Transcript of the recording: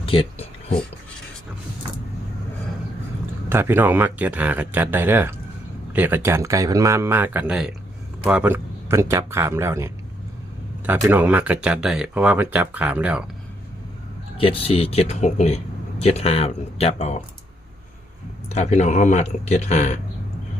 76ถ้าพี่น้องมัก75ก็จัดได้เด้อ เรียกอาจารย์ไก่เพิ่นมากันได้ เพราะว่าเพิ่นจับขามแล้วนี่ ถ้าพี่น้องมักก็จัดได้ เพราะว่าเพิ่นจับขามแล้ว74 76นี่75จับเอา ถ้าพี่น้องเข้ามัก75